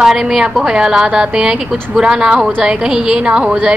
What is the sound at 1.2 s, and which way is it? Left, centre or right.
A woman's voice, centre.